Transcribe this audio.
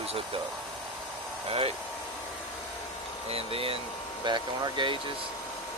Hooked up. Alright, and then back on our gauges.